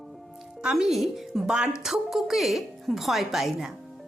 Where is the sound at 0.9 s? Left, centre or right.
Centre.